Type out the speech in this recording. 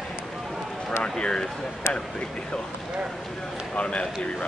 Around here is kind of a big deal. Automatically reroute.